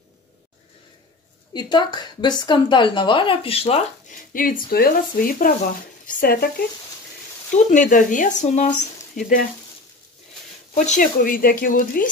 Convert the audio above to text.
І так безскандальна Валя пішла і відстояла свої права. Все-таки тут недовес у нас йде. По чекові йде кіло 200.